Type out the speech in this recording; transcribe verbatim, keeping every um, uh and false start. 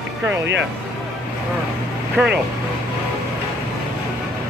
Colonel, yeah. Colonel.